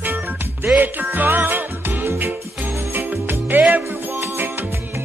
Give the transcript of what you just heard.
Day to come, everyone.